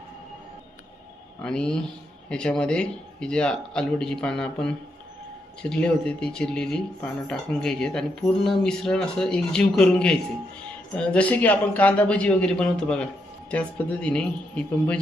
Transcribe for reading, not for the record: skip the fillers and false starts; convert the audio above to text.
आणि ह्याच्यामध्ये ही जे आलूवडीची पानं आपण चिरले होते ती चिरलेली पानं टाकून घ्यायची आहेत आणि पूर्ण मिश्रण असं एकजीव करून घ्यायचे. जसे की आपण कांदा भजी वगैरे बनवतो बघा, त्याच पद्धतीने ही पण भजी.